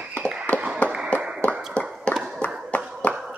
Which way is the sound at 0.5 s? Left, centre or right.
Left.